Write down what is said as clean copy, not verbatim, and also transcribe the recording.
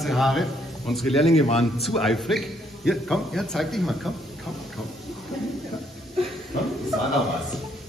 Haare. Unsere Lehrlinge waren zu eifrig. Hier, komm, ja, zeig dich mal, komm, komm, komm. Komm, Sarah was.